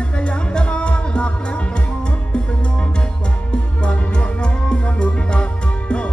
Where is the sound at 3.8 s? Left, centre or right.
Left.